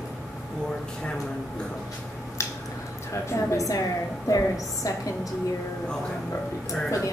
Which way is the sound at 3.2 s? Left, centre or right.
Left.